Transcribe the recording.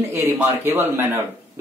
A remarkable manner.